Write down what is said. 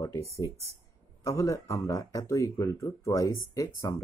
46। তাহলে আমরা এত equal to twice x আমরা।